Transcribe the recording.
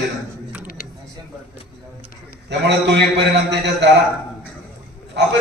त्यामुळे तो एक परिणाम त्याच्यात झाला. आपण.